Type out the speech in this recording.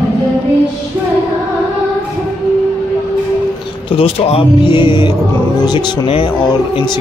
तो दोस्तों आप ये म्यूज़िक सुने और इन।